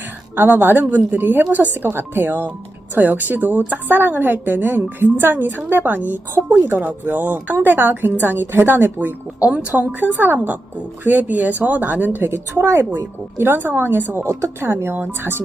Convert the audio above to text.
아마 많은 분들이 해보셨을 것 같아요. 저 역시도 짝사랑을 할 때는 굉장히 상대방이 커 보이더라고요. 상대가 굉장히 대단해 보이고 엄청 큰 사람 같고 그에 비해서 나는 되게 초라해 보이고, 이런 상황에서 어떻게 하면 자신